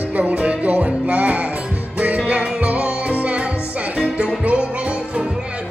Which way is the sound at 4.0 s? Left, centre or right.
Centre.